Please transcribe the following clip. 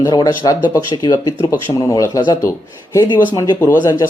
पंधरवडा श्राद्ध पक्ष किंवा पितृपक्ष म्हणून ओळखला जातो. हे दिवस म्हणजे पूर्वजांच्या.